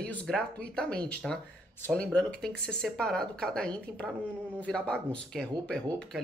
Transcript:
Gratuitamente, tá? Só lembrando que tem que ser separado cada item para não virar bagunça. O que é roupa é roupa, o que é